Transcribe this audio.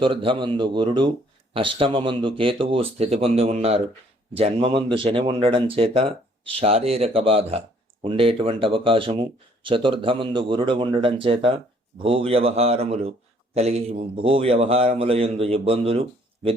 చతుర్థమందు గురుడు, అష్టమమందు కేతువు స్థితి పొంది ఉన్నారు. జన్మమందు శని ఉండడం చేత శారీరక బాధ ఉండేటువంటి అవకాశము, చతుర్థమందు గురుడు ఉండడం చేత భూ వ్యవహారములు కలిగి భూ వ్యవహారముల యందు ఇబ్బందులు.